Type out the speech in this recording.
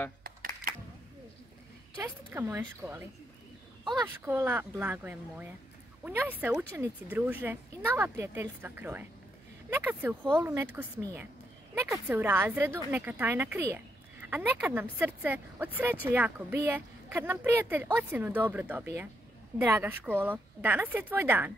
Čestitka moje školi. Ova škola blago je moje. U njoj se učenici druže i nova prijateljstva kroje. Nekad se u holu netko smije, nekad se u razredu neka tajna krije, a nekad nam srce od sreće jako bije kad nam prijatelj ocjenu dobro dobije. Draga školo, danas je tvoj dan.